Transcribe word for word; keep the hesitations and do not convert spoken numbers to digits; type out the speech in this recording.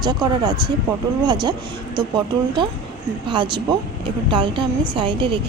করার আছে, পটল ভাজা। তো পটলটা ভাজবো। এবার ডালটা আমি সাইডে রেখে।